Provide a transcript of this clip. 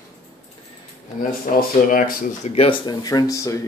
And this also acts as the guest entrance, so you